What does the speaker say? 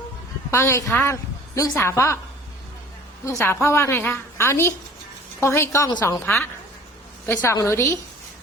ว่าไงคะ ลูกสาวพ่อ ลูกสาวพ่อว่าไงคะ เอานี่ พ่อให้กล้องส่องพระ ไปส่องหนูดิ